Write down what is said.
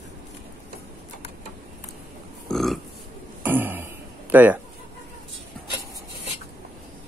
Udah ya.